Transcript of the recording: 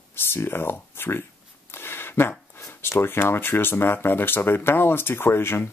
Cl3. Now, stoichiometry is the mathematics of a balanced equation.